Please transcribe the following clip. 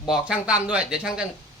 บอกช่างตั้มด้วยเดี๋ยวช่างตั้ม